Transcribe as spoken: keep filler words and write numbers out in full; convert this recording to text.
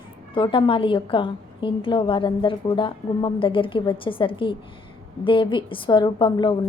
తోటమాలి యొక్క ఇంట్లో వారందరూ కూడా గుమ్మం దగ్గరికి వచ్చేసరికి దేవి స్వరూపంలో ఉన్న.